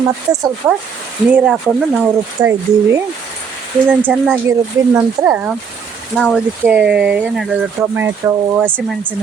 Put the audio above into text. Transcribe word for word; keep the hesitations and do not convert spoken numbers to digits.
ಮತ್ತೆ ಸ್ವಲ್ಪ ನೀರು ಹಾಕ್ಕೊಂಡು ನಾವು ರುಬ್ತಾ ಇದ್ದೀವಿ. ಇದನ್ನು ಚೆನ್ನಾಗಿ ರುಬ್ಬಿದ ನಂತರ ನಾವು ಅದಕ್ಕೆ ಏನು ಹೇಳೋದು, ಟೊಮೆಟೊ, ಹಸಿಮೆಣಸಿನ.